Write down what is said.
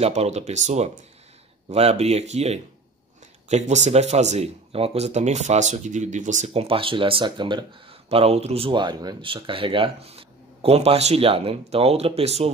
Para outra pessoa, vai abrir aqui, aí. O que é que você vai fazer? É uma coisa também fácil aqui de você compartilhar essa câmera para outro usuário, né? Deixa eu carregar, compartilhar, né? Então a outra pessoa.